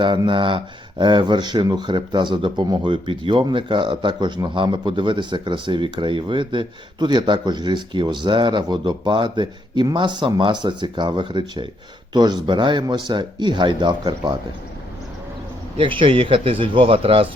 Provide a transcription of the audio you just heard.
На вершину хребта за допомогою підйомника, а також ногами подивитися красиві краєвиди. Тут є також гірські озера, водопади і маса-маса цікавих речей. Тож збираємося і гайда в Карпати. Якщо їхати зі Львова трасою